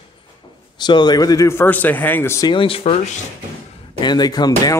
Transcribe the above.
So what they do first, they hang the ceilings first, and they come down.